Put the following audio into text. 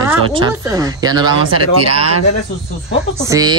Ya nos vamos a retirar. Sus focos. Sí.